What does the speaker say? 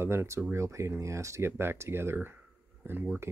Then it's a real pain in the ass to get back together and working.